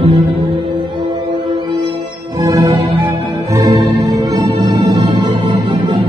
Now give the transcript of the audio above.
(no speech)